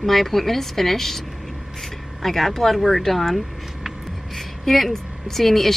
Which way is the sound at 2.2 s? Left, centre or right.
Centre.